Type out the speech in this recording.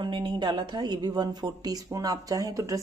हमने नहीं डाला था, ये भी 1/4 टीस्पून। आप चाहें तो।